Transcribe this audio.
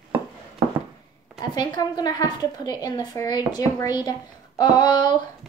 I think I'm gonna have to put it in the refrigerator. Oh.